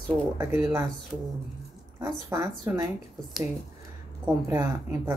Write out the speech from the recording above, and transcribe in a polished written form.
Aquele laço fácil, né? Que você compra em